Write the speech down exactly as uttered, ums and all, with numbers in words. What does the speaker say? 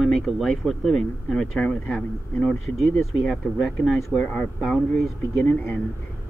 We make a life worth living and retirement worth having. In order to do this, we have to recognize where our boundaries begin and end.